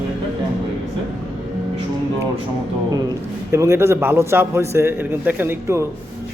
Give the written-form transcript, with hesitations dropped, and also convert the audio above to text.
একটা ট্যাঙ্ক হয়ে গেছে, সুন্দর সমতল। এবং এটা যে ভালো চাপ হয়েছে এরকম দেখেন একটু।